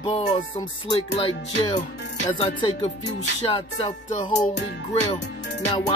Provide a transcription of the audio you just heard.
Bars, I'm slick like gel as I take a few shots out the Holy Grail. Now I